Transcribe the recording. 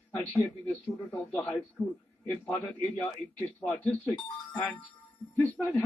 And she had been a student of the high school in Padar area in Kishtwar district. And this man